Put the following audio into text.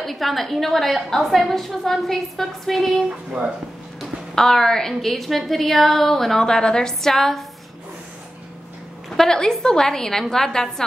We found that, you know what else I wish was on Facebook, sweetie? What? Our engagement video and all that other stuff. But at least the wedding, I'm glad that's not